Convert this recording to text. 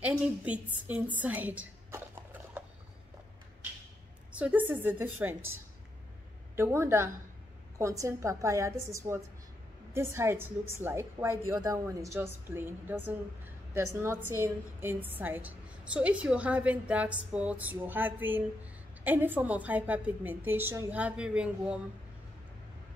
Any bits inside. So this is the difference. The one that contains papaya, this is what this how it looks like, while the other one is just plain. It doesn't, there's nothing inside. So if you're having dark spots, you're having any form of hyperpigmentation, you're having ringworm,